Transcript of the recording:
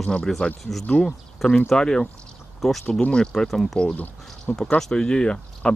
Нужно обрезать. Жду комментариев, кто что думает по этому поводу. Но пока что идея.